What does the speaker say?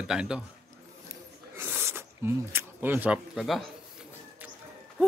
Tayo to. Oh, sarap talaga.